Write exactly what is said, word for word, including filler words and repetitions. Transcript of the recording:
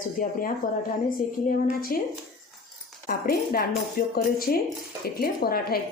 સુધી આપણે આ પરાઠાને શેકી લેવાના છે. આપણે દાળનો ઉપયોગ કર્યો છે એટલે પરાઠા.